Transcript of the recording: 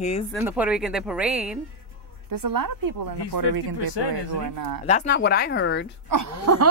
He's in the Puerto Rican Day Parade. There's a lot of people in the He's Puerto Rican Day Parade who are not. That's not what I heard.